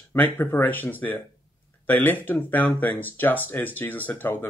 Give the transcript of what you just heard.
Make preparations there." They left and found things just as Jesus had told them.